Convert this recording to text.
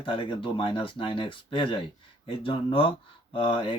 তাহলে কিন্তু -9x পেয়ে যাই। এর জন্য।